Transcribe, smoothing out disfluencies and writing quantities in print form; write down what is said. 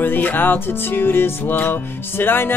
Where the altitude is low. She said I